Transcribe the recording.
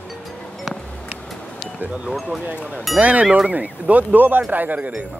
Load तो नहीं आएगा ना? नहीं, लोड नहीं। दो बार ट्राई करके देखना।